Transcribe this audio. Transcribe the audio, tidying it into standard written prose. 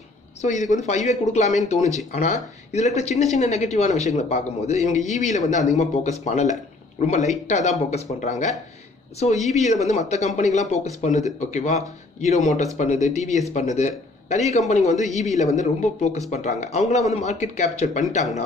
So இதுக்கு வந்து 5 கொடுக்கலாமேன்னு தோணுச்சு. ஆனால் இதில் இருக்கிற சின்ன சின்ன நெகட்டிவான விஷயங்களை பார்க்கும்போது இவங்க ஈவியில் வந்து அதிகமாக ஃபோக்கஸ் பண்ணலை, ரொம்ப லைட்டாக தான் ஃபோக்கஸ் பண்ணுறாங்க. ஸோ ஈவியில் வந்து மற்ற கம்பெனிகள்லாம் ஃபோக்கஸ் பண்ணுது, ஓகேவா? ஹீரோ மோட்டார்ஸ் பண்ணுது, டிவிஎஸ் பண்ணுது, நிறைய கம்பெனிங்க வந்து ஈவியில் வந்து ரொம்ப ஃபோக்கஸ் பண்ணுறாங்க. அவங்களாம் வந்து மார்க்கெட் கேப்சர் பண்ணிட்டாங்கன்னா.